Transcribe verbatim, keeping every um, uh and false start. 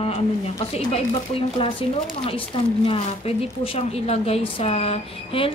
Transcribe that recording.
Ano niya. Kasi iba-iba po yung klase ng mga stand niya. Pwede po siyang ilagay sa